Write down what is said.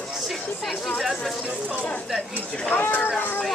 She does what she's told. That means she follows her around.